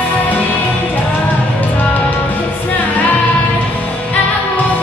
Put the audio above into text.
In the darkest night, I will.